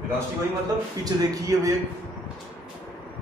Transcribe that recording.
Velocity वही मतलब pitch रेखीय वेग।